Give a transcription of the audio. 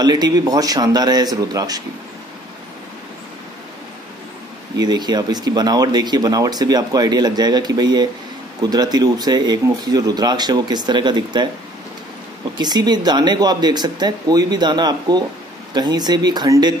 Quality भी बहुत शानदार है इस रुद्राक्ष की। ये देखिए आप इसकी बनावट देखिए, बनावट से भी आपको आइडिया लग जाएगा कि भाई ये कुदरती रूप से एकमुखी जो रुद्राक्ष है वो किस तरह का दिखता है। और किसी भी दाने को आप देख सकते हैं, कोई भी दाना आपको कहीं से भी खंडित।